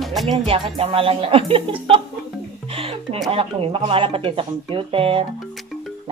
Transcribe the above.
Lagi ng jacket niya, malang lang. Yung anak ko yun, makamala pati sa computer.